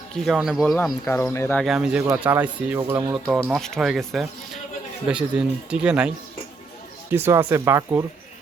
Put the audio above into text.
কী কারণে বললাম, কারণ এর আগে আমি যেগুলো চালাইছি ওগুলো মূলত নষ্ট হয়ে গেছে, বেশি দিন টিকে নাই। কিছু আছে বাকুর।